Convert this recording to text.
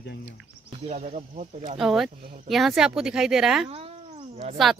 और यहाँ से आपको दिखाई दे रहा है सात।